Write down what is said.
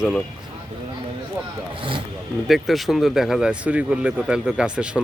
দেখতে সুন্দর দেখা যায়, চুরি করলে তো তাহলে তো গাছের।